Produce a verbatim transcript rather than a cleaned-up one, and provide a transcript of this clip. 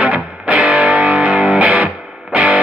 (no speech)